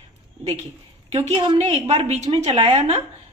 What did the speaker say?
देखिए, क्योंकि हमने एक बार बीच में चलाया ना।